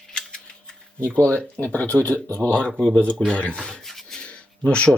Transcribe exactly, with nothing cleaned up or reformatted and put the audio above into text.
Ніколи не працюйте з болгаркою без окулярів. Ну що ж.